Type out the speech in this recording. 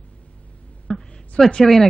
స్వచ్ఛమైన.